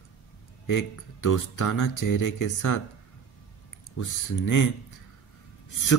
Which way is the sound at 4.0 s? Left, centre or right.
Left.